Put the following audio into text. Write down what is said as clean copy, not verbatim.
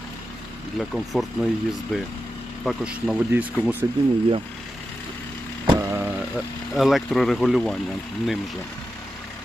Для комфортної їзди. Також на водійському сидінні є електрорегулювання ним же.